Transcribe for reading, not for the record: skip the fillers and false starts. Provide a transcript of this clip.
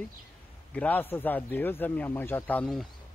Graças a Deus, a minha mãe já está num.